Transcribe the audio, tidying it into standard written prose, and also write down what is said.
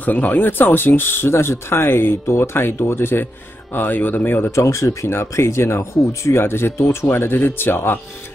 很好，因为造型实在是太多太多这些啊，有的没有的装饰品啊、配件啊、护具啊这些多出来的这些角啊。